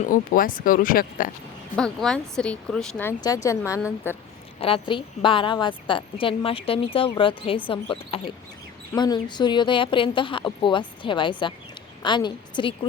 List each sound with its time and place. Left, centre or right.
0.0 s speech: left
1.7 s a woman's voice: centre
4.6 s a woman's voice: left